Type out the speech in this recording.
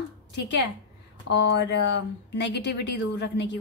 ठीक है, और नेगेटिविटी दूर रखने की।